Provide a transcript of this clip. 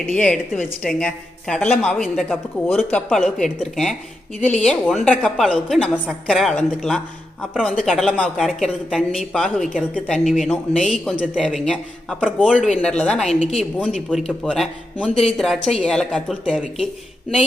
ரெடியாக எடுத்து வச்சுட்டேங்க. கடலை மாவு இந்த கப்புக்கு 1 கப் அளவுக்கு எடுத்திருக்கேன். இதுலேயே 1.5 கப் அளவுக்கு நம்ம சர்க்கரை அளந்துக்கலாம். அப்புறம் வந்து கடலை மாவு கரைக்கிறதுக்கு தண்ணி, பாகு வைக்கிறதுக்கு தண்ணி வேணும். நெய் கொஞ்சம் தேவைங்க. அப்புறம் கோல்டு வின்னரில் தான் நான் இன்றைக்கி பூந்தி பொரிக்க போகிறேன். முந்திரி, திராட்சை, ஏலக்காய் தூள் தேவைக்கு. நெய்.